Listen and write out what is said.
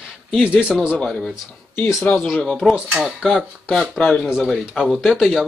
И здесь оно заваривается. И сразу же вопрос, а как правильно заварить? А вот это я